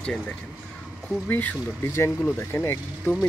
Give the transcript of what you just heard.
Design দেখেন, খুবই সুন্দর ডিজাইনগুলো দেখেন, একদমই।